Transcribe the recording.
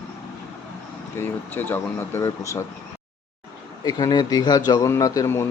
এই হচ্ছে জগন্নাথ দেবের প্রসাদ। এখানে দীঘার জগন্নাথের মন্দির।